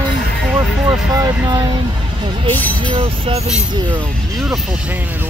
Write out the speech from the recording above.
4459 and 8070. Beautiful painted.